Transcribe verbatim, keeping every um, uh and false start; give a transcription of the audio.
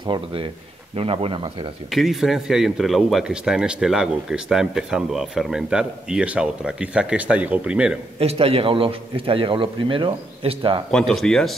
De, de una buena maceración. ¿Qué diferencia hay entre la uva que está en este lago, que está empezando a fermentar, y esa otra? Quizá que esta llegó primero. Esta ha llegado, los, esta ha llegado lo primero, esta... ¿Cuántos días?